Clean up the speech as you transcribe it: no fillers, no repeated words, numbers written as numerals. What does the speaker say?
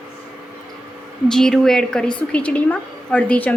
જીરું એડ કરીશું ખીચડીમાં અડધી ચમચી.